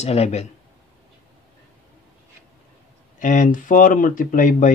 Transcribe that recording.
11. And 4 multiplied by